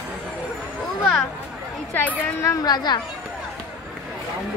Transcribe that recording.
ও বা, এই টাইগারের নাম রাজা।